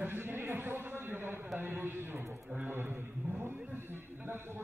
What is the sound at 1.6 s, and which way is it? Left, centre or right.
Speech, right.